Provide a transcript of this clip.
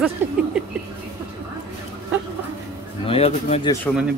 Но я так надеюсь, что она не